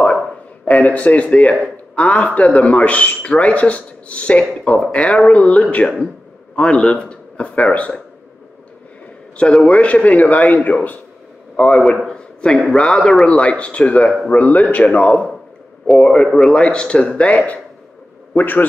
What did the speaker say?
And it says there, after the most straitest sect of our religion, I lived a Pharisee. So the worshipping of angels, I would think, rather relates to the religion of, or it relates to that which was